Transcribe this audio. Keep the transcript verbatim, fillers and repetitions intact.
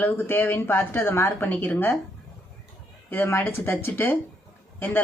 அளவுக்கு தேவைன்னு பார்த்துட்டு அதை மார்க் பண்ணிக்கிறங்க. இதை மடித்து தச்சுட்டு எந்த